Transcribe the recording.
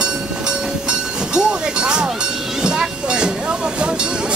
Pure Chaos! Ich sag's euch, hör mal.